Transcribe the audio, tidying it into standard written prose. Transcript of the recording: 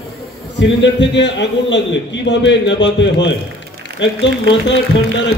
Cylinder থেকে আগুন লাগলে কিভাবে নেভাতে হয়, একদম মাথা ঠান্ডা।